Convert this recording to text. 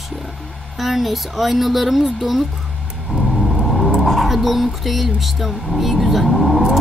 Ya. Her neyse, aynalarımız donuk. Ha, donuk değilmiş, tamam. İyi, güzel.